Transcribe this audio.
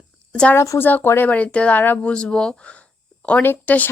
যারা পূজা করে বাড়িতে তারা বুঝবো অনেকটা।